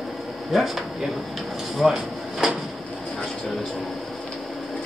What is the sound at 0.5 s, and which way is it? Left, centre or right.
Speech, centre.